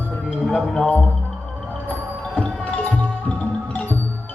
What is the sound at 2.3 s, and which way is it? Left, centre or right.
Music, centre.